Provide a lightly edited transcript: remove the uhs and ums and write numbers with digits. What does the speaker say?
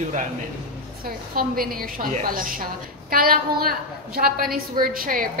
Ramen. So, combination pala siya. Kala ko nga Japanese word siya eh.